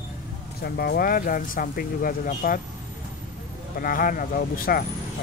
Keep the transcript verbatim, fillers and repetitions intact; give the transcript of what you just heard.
Lapisan bawah dan samping juga terdapat penahan atau busa.